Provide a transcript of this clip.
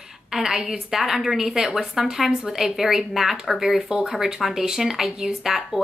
And I use that underneath it with sometimes with a very matte or very full coverage foundation. I use that oil.